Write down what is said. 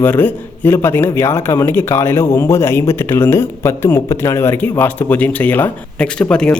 வரும். இதில் பார்த்தீங்கன்னா வியாழக்கிழமை அன்றைக்கி காலையில் 9:58லேருந்து 10:34 வரைக்கும் வாஸ்து பூஜையும் செய்யலாம். நெக்ஸ்ட்டு பார்த்தீங்கன்னா.